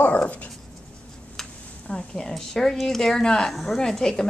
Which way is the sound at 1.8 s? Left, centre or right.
Centre.